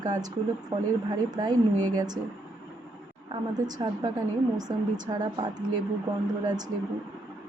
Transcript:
গাছগুলো ফলের ভারে প্রায় নুয়ে গেছে। আমাদের ছাদ বাগানে মৌসাম্বি ছাড়া পাতিলেবু, গন্ধরাজ লেবু।